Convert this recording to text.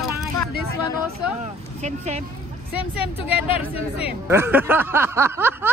This one also? Same, same. Same, same together, same, same.